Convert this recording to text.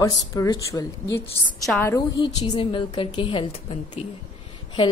और स्पिरिचुअल, ये चारों ही चीज़ें मिलकर के हेल्थ बनती है।